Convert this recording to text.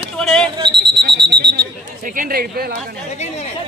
Second raid.